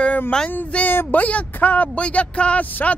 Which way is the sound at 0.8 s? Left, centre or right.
Left.